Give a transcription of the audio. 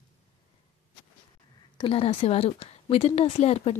తులారాశివారు మిథున రాశిలో ఏర్పడిన